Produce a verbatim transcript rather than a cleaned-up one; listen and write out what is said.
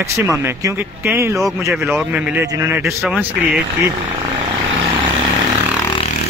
Maximum है, क्योंकि कई लोग मुझे व्लॉग में मिले जिन्होंने डिस्टर्बेंस क्रिएट की।